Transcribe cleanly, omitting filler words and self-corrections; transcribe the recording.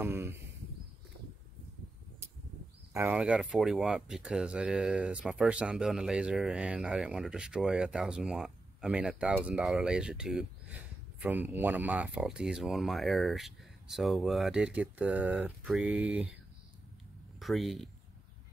I only got a 40 watt because it's my first time building a laser, and I didn't want to destroy a $1,000 laser tube from one of my faulties, one of my errors. So I did get the pre